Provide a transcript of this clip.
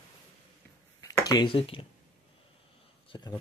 Que é esse aqui. Você.